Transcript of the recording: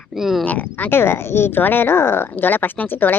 అంటే ఈ జూలై 1 నుంచి జూలై.